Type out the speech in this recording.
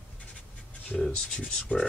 which is 2 squared.